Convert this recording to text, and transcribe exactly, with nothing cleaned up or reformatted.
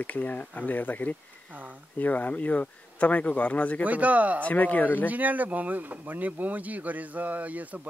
यहाँ हामीले हेर्दाखेरि यो हाम यो तपाईँको घर नजिकै छिमेकीहरूले इन्जिनियरले भन्ने बोमजी गरेछ यसो।